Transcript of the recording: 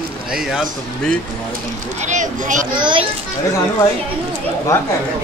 भाई यार तुम भी। अरे भाई। अरे सानू भाई बात कर।